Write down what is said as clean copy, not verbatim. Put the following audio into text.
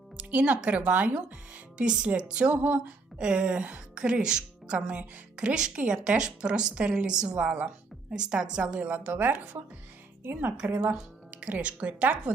І накриваю після цього кришками. Кришки я теж простерилізувала. Ось так залила доверху і накрила кришкою. Так.